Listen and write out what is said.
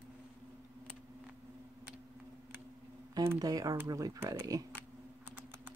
And they are really pretty.